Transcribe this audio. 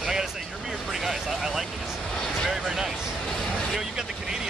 And I gotta say, your beer is pretty nice. I like it. It's very, very nice. You know, you've got the Canadian.